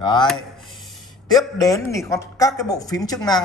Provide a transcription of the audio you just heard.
Đấy. Tiếp đến thì có các cái bộ phím chức năng.